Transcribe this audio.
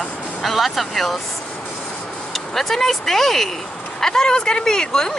And lots of hills. But it's a nice day. I thought it was gonna be gloomy.